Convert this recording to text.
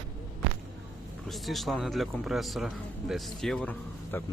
Прості шланги для компресора 10 євро. Так.